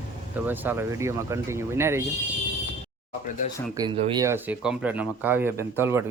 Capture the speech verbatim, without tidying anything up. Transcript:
તો બસ ચાલો, વિડીયોમાં કન્ટિન્યુ બન્યા રહીજો. આપણે દર્શન કરીને જોઈએ છીએ કમ્પ્લેટ. કાવ્યબેન તલવટ.